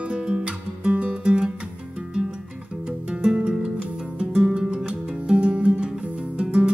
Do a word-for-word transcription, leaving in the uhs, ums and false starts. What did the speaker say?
(no speech)